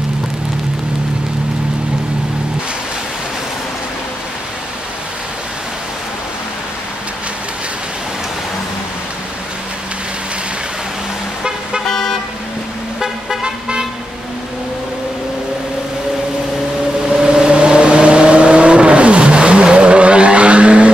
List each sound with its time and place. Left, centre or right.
11.9 s car: centre
13.0 s vehicle: centre
17.0 s vehicle: centre